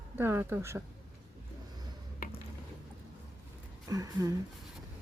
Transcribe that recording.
Да, Тоша. Угу.